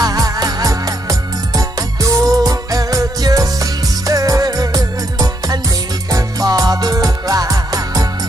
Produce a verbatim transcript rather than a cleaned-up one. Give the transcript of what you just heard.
And don't hurt your sister and make her father cry.